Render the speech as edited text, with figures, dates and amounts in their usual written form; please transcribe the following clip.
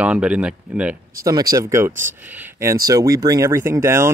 But in the stomachs of goats. And so we bring everything down.